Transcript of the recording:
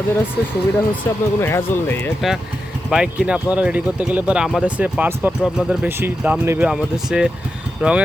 আমাদের হচ্ছে সুবিধা হচ্ছে আপনার কোনো হ্যাজল নেই। একটা বাইক কিনে আপনারা রেডি করতে গেলে পরে আমাদের সে পার্টসপত্র আপনাদের বেশি দাম নেবে, আমাদের সে রঙের।